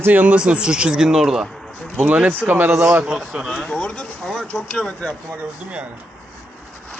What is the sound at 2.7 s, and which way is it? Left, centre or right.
Speech, centre.